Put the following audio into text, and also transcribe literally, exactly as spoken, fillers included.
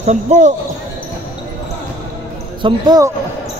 Sampu. Sampu.